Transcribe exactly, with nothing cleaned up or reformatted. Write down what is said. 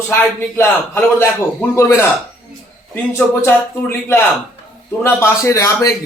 ষাট লিখলাম। ভালো করে দেখো, ভুল করবে না। তিনশো পঁচাত্তর লিখলাম। তোমরা পাশে গ্রাফে।